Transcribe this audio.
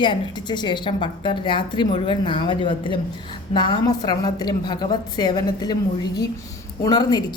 അനുഷ്ഠിച്ച ശേഷം ഭക്തർ രാത്രി മുഴുവൻ നാമജപത്തിലും നാമശ്രവണത്തിലും ഭഗവത് സേവനത്തിലും മുഴുകി ഉണർന്നിരിക്കും.